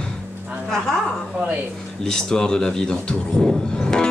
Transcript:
L'histoire de la vie d'un taureau.